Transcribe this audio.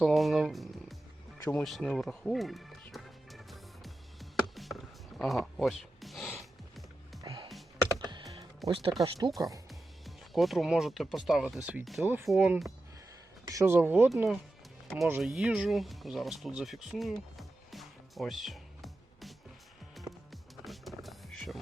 Воно чомусь не враховується. Ага, ось. Ось така штука, в котру можете поставити свій телефон, що завгодно, може, їжу. Зараз тут зафіксую. Ось. Що.